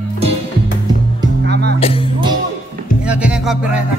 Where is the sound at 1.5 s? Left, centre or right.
Right.